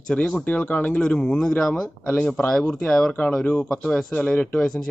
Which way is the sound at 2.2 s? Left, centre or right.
Left.